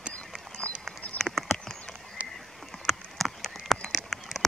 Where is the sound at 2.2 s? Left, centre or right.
Right.